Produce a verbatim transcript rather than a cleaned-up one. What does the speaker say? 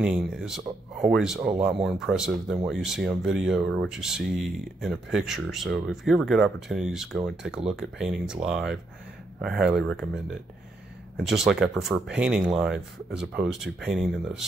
Is always a lot more impressive than what you see on video or what you see in a picture. So if you ever get opportunities to go and take a look at paintings live, I highly recommend it. And just like I prefer painting live as opposed to painting in the